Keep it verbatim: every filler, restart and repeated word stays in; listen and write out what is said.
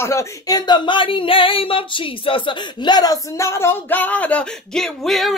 In the mighty name of Jesus, let us not, oh God, get weary.